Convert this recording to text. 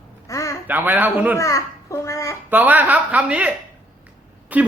อ่ะ จำไว้นะครับคุณนุ่น พุงล่ะพุงอะไร ต่อมาครับคำนี้